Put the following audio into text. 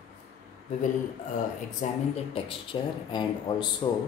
We will examine the texture and also